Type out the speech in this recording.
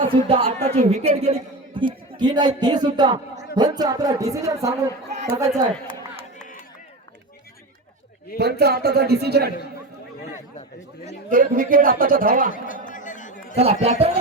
सुद्धा आताची विकेट गेली की नाही ते सुद्धा पंच आपला डिसिजन सांगून टाकायचा आहे. पंच आताचा डिसिजन, एक विकेट, आताच्या धावा. चला, बॅटर.